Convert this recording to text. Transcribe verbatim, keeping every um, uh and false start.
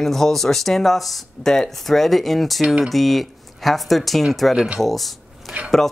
Holes or standoffs that thread into the half thirteen threaded holes. But I'll